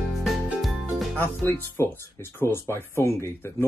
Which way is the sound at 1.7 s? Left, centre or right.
Left.